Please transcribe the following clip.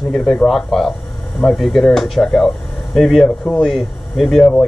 And you get a big rock pile. It might be a good area to check out. Maybe you have a coulee, maybe you have like